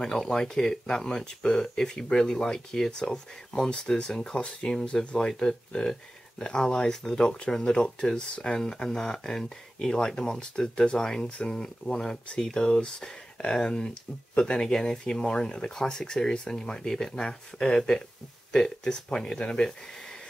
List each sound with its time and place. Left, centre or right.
0.0 s speech: centre